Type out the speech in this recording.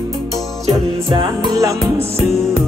Trần gian lắm sự.